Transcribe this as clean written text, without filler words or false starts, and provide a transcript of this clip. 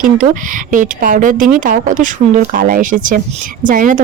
কিন্তু red powder দিইনি, তাও কত সুন্দর কালার এসেছে। জানি না।